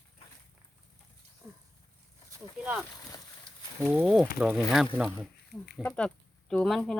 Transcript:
พี่น้อง โอ้ดอกนี่งามพี่น้องครับ กับดอกจูมันพี่